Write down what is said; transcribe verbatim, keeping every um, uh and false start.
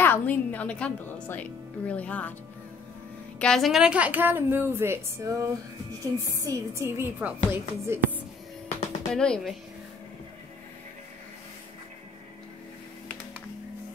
Yeah, I'm leaning on a candle. It's like really hard. Guys, I'm gonna kind of move it so you can see the T V properly because it's annoying me.